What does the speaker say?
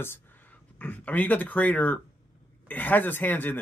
I mean, you got the creator, has his hands in